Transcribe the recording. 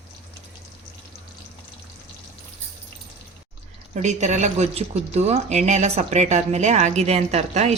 ನೋಡಿ, ಈ ಥರ ಎಲ್ಲ ಗೊಜ್ಜು ಕುದ್ದು ಎಣ್ಣೆ ಎಲ್ಲ ಸಪ್ರೇಟ್ ಆದಮೇಲೆ ಆಗಿದೆ ಅಂತ ಅರ್ಥ.